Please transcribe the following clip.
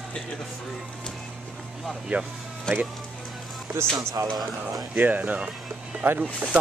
You're the fruit. Yo, like it. This sounds hollow, I know, right? Yeah, I know. I thought.